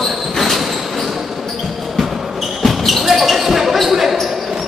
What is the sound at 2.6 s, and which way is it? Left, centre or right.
Basketball bounce, centre.